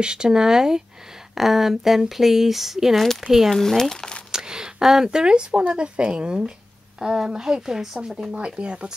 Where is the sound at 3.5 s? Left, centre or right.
Centre.